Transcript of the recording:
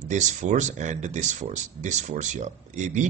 This force and this force, this force here, AB.